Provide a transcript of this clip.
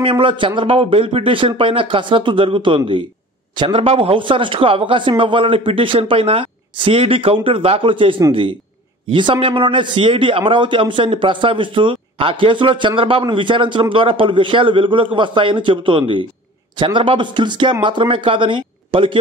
సమయంలో Chandrababu bail petition పైన కసరత్తు జరుగుతోంది. చంద్రబాబు హౌస్ అరెస్టుకు అవకాశం ఇవ్వాలనే పిటిషన్ పైన సిఐడి కౌంటర్ దాఖలు చేసింది. ఈ సమయంలోనే సిఐడి అమరావతి అంశాన్ని ప్రస్తావిస్తూ ఆ కేసులో చంద్రబాబును విచారించడం ద్వారా పలు విషయాలు వెలుగులోకి వస్తాయని చెబుతోంది. చంద్రబాబు స్కిల్ స్కామ్ మాత్రమే కాదని పలు